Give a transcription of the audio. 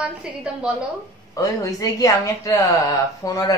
রিতম বলো। ওই হইছে কি, আমি একটা ফোন অর্ডার।